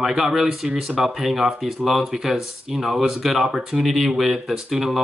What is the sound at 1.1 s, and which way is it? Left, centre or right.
Speech, centre.